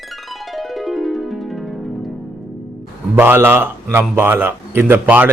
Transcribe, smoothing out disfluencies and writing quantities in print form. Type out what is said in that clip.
பாலா நம் பாலா இந்த பாடல்.